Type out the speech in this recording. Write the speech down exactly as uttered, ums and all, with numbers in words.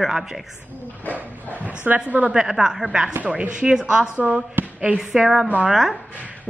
Objects. So that's a little bit about her backstory. She is also a Sarah Mara.